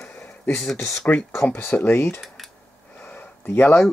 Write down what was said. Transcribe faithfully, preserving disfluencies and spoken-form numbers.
This is a discrete composite lead. The yellow